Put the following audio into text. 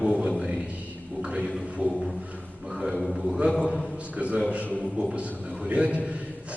Українофоб Михайло Булгаков сказав, що рукописи не горять.